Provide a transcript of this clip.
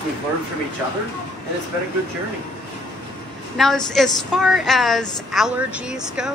We've learned from each other, and it's been a good journey. Now, as far as allergies go,